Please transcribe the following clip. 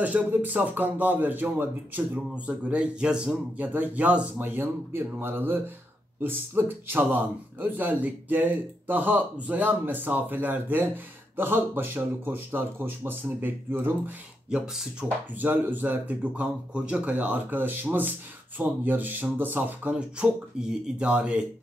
Arkadaşlar burada bir safkan daha vereceğim ama bütçe durumunuza göre yazın ya da yazmayın. 1 numaralı Islık Çalan, özellikle daha uzayan mesafelerde daha başarılı koçlar koşmasını bekliyorum. Yapısı çok güzel. Özellikle Gökhan Kocakaya arkadaşımız son yarışında safkanı çok iyi idare etti.